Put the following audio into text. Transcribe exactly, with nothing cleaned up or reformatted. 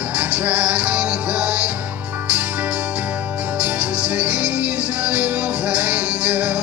I try anything just to ease a little pain, girl.